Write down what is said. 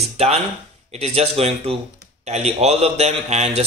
Done. It is just going to tally all of them and just